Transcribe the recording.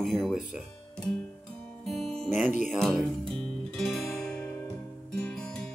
Here with Mandy Allard.